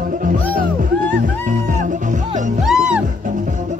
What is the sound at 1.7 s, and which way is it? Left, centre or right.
Music, right.